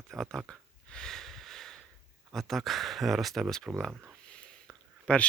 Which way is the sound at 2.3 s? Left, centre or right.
Centre.